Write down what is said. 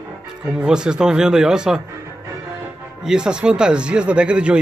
Como vocês estão vendo aí, olha só. E essas fantasias da década de